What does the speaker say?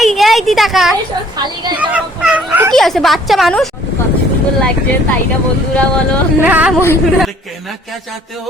এই, এই তুই টাকা। কি আছে, বাচ্চা মানুষ। কত সুন্দর লাগছে, তাই না বন্ধুরা বলো? না বন্ধুরা। कहना क्या चाहते हो?